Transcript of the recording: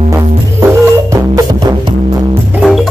(no speech)